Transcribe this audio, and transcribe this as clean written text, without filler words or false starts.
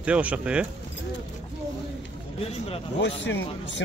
Ошол жакта, э? 8.